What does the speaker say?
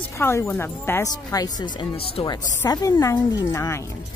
It's probably one of the best prices in the store. It's $7.99.